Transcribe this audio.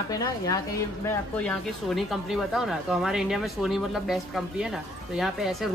पे ना यहाँ के मैं आपको यहाँ की सोनी कंपनी बताऊँ ना, तो हमारे इंडिया में सोनी मतलब बेस्ट कंपनी है ना, तो यहाँ पे ऐसे।